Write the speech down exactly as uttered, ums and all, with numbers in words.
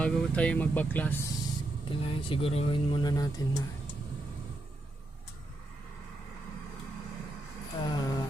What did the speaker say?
Bago tayo magbaklas, kailangan siguruhin muna natin na uh,